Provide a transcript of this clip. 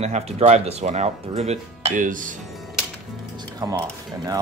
Gonna have to drive this one out. The rivet has come off, and now